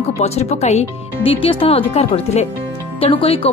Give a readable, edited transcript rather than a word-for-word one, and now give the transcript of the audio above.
ପଛରେ ପକାଇ ଦ୍ୱିତୀୟ ସ୍ଥାନ ଅଧିକାର କରିଥିଲେ। ତେଣୁକରି।